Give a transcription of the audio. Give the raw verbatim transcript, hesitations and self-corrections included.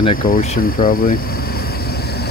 Atlantic Ocean probably.